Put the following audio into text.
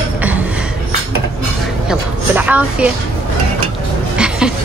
يلا بالعافية.